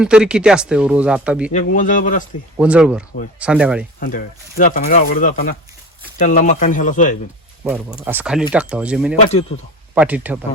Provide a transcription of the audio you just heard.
तरी किती असतंय हो रोज आता बी? एक वंजळभर असते. गोंजळभर? होय. संध्याकाळी? संध्याकाळी जाताना, गावाकडे जाताना त्यांना मकान, ह्याला सोयाबीन. बरं बरं असं खाली टाकता हो जमिनीवर? पाठीत होतो. पाठीत ठेवता.